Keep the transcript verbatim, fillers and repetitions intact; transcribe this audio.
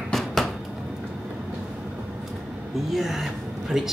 いやー、やっぱり。